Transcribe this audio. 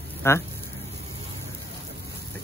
Ha?